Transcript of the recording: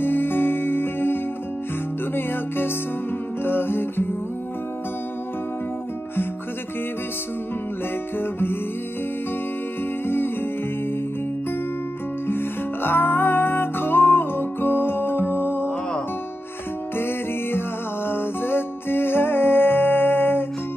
दुनिया के सुनता है क्यों, खुद की भी सुन ले कभी। आँखों को तेरी आदत है।